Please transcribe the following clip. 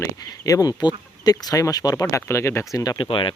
এবং প্রত্যেক 6 মাস পর পর ডাক প্লেগের ভ্যাকসিনটা আপনি করে রাখবেন।